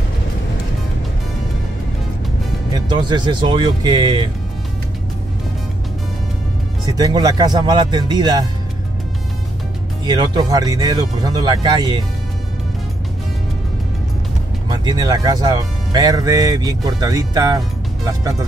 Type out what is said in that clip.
Entonces es obvio que si tengo la casa mal atendida y el otro jardinero cruzando la calle mantiene la casa verde, bien cortadita, las plantas.